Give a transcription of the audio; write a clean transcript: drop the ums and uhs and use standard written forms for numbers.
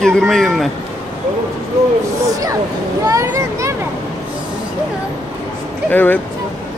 Yedirme yerine. Şu, gördün değil mi? Şu. Evet.